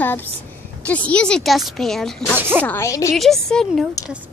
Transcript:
Cups. Just use a dustpan outside. You just said no dustpan.